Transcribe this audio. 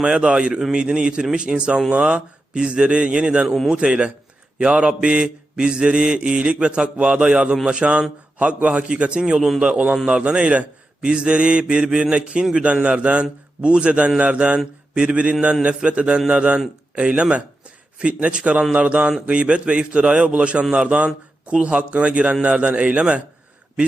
Dair ümidini yitirmiş insanlığa bizleri yeniden umut eyle. Ya Rabbi, bizleri iyilik ve takvada yardımlaşan, hak ve hakikatin yolunda olanlardan eyle. Bizleri birbirine kin güdenlerden, buğz edenlerden, birbirinden nefret edenlerden eyleme. Fitne çıkaranlardan, gıybet ve iftiraya bulaşanlardan, kul hakkına girenlerden eyleme.